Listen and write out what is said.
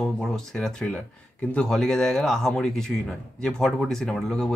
বড় সেরা থ্রিলার, কিন্তু হলে গিয়ে দেখা গেল আহামরি কিছুই নয়। যে ভটভটি সিনেমাটা লোকে।